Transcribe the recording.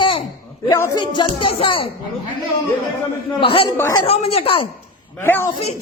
हे ऑफिस जनतेचं आहे. बाहेर बाहेर हो म्हणजे काय? हे ऑफिस.